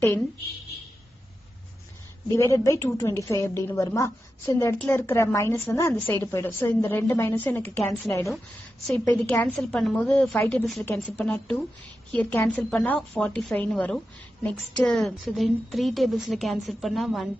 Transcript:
10 divided by 225 அப்படின்னு வருமா? So இந்த இடத்துல இருக்கிற மைனஸ் வந்து அந்த சைடு போயிடும். ஸோ இந்த ரெண்டு மைனஸும் எனக்கு கேன்சல் ஆயிடும். ஸோ இப்போ இது கேன்சல் பண்ணும்போது 5 டேபிள்ஸ்ல கேன்சல் பண்ணா 2, here cancel பண்ணா 45னு வரும். Next so then 3 டேபிள்ஸ்ல cancel பண்ணா 1.